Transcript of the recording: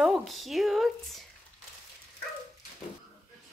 So cute.